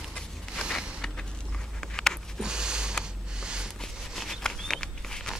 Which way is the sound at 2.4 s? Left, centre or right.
Centre.